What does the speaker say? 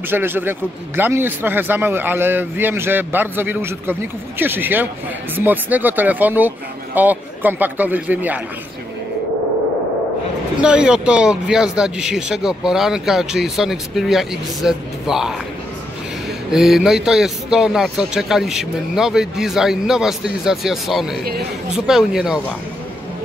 Dobrze leży w ręku. Dla mnie jest trochę za mały, ale wiem, że bardzo wielu użytkowników ucieszy się z mocnego telefonu o kompaktowych wymiarach. No i oto gwiazda dzisiejszego poranka, czyli Sony Xperia XZ2. No i to jest to, na co czekaliśmy. Nowy design, nowa stylizacja Sony. Zupełnie nowa.